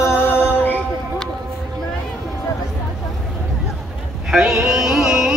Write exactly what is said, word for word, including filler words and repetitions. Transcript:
حي.